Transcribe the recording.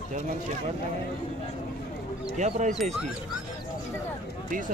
German shepherd है। क्या price है इसकी? 30।